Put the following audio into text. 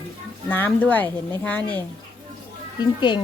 น้ำด้วยเห็นไหมคะนี่ กินเก่ง